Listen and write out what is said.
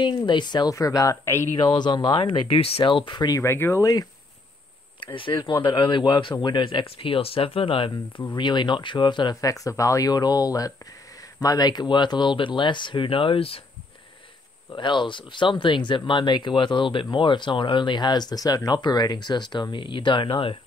They sell for about $80 online, and they do sell pretty regularly. This is one that only works on Windows XP or 7. I'm really not sure if that affects the value at all. That might make it worth a little bit less, who knows? Well, hell, some things it might make it worth a little bit more if someone only has the certain operating system. You don't know.